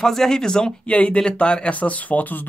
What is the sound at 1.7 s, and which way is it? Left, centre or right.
Speech, left.